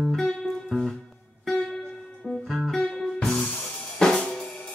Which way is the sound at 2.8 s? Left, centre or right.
Centre.